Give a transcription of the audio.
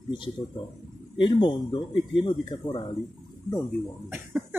Dice Totò, e il mondo è pieno di caporali, non di uomini.